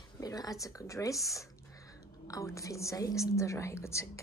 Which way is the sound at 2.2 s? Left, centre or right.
Centre.